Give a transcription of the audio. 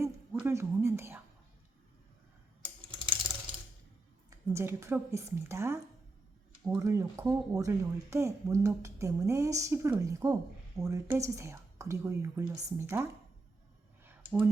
5를 놓으면 돼요. 문제를 풀어보겠습니다. 5를 놓고 5를 놓을 때 못 놓기 때문에 10을 올리고 5를 빼주세요. 그리고 6을 놓습니다.